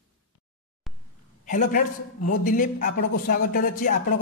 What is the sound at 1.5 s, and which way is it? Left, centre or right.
A man's voice, left.